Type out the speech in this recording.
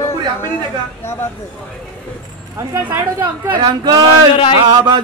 यहाँ पे नहीं देखा। क्या बात है। अंकल साइड हो जाओ अंकल। अरे अंकल, हाँ बस।